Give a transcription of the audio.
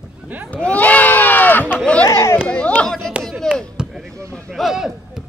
Very good, my friend.